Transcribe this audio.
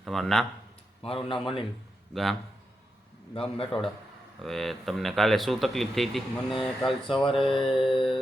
તમારું નામ? મારું નામ અનિલ. ગામ? ગામ મેટોડા. હવે તમને કાલે શું તકલીફ થઈ હતી? મને કાલ સવારે.